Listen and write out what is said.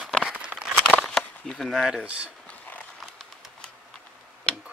Even that has been